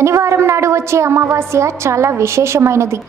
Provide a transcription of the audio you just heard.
శనివారం నాడు వచ్చే అమావాస్య చాలా విశేషమైనది.